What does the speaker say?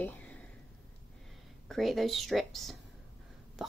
Create those strips the